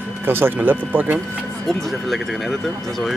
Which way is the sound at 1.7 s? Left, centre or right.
Centre.